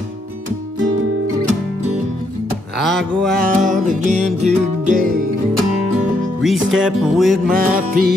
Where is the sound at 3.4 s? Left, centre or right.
Right.